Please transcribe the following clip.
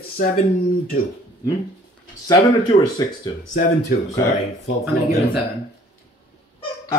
7-2. 7-2 or 6-2? 7-2. Sorry. I'm gonna give it a 7.